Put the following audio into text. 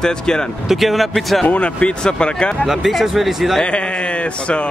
Ustedes quieran. ¿Tú quieres una pizza? Una pizza para acá. La pizza es felicidad. Eso.